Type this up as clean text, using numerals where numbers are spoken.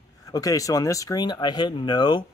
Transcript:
Okay, so on this screen, I hit no.